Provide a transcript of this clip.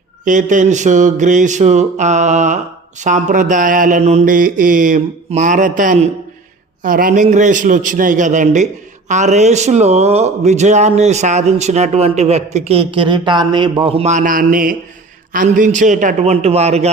Athens, Greece సాంప్రదాయాల నుండి ఈ మారథాన్ రన్నింగ్ రేసులు వచ్చినాయి కదండి. ఆ రేసులో విజయాన్ని సాధించినటువంటి వ్యక్తికి కిరీటాన్ని, బహుమానాన్ని అందించేటటువంటి వారిగా.